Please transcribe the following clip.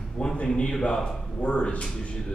One thing neat about Word is it gives you the